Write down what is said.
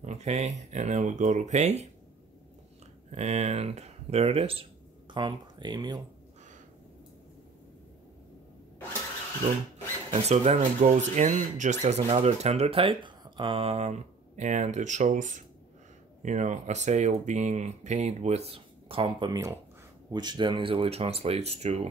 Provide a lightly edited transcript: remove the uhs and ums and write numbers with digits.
Okay, and then we go to pay, and there it is, Comp Amil. Boom. And so then it goes in just as another tender type, and it shows, you know, a sale being paid with comp a meal, which then easily translates to